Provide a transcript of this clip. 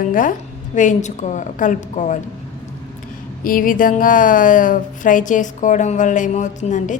కలుపుకోవాలి. ఈ విధంగా ఫ్రై చేసుకోవడం వల్ల ఏమవుతుందంటే.